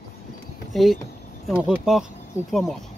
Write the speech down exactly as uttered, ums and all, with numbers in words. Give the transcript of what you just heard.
Et on repart au point mort.